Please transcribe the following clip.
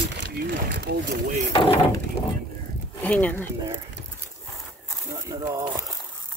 You hold the weight in there. Hang on. In there. Nothing at all.